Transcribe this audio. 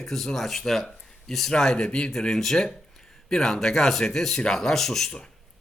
Kızılhaç'ta İsrail'e bildirince bir anda Gazze'de silahlar sustu.